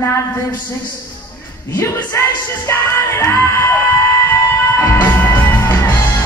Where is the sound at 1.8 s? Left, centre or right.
Left.